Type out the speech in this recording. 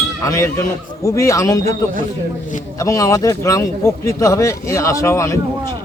আমি এর জন্য খুবই আনন্দিত, খুশি এবং আমাদের গ্রাম উপকৃত হবে এই আশাও আমি করছি।